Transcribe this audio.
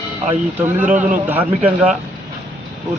ఈ 9 రోజులు ధార్మికంగా.